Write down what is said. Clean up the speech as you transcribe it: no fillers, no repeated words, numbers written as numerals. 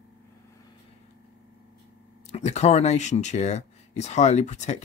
The coronation chair is highly protected.